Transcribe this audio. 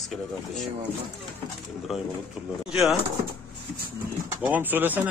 Rastgele kardeşim. Eyvallah. Yıldıray balık turları. Ya. Babam söylesene.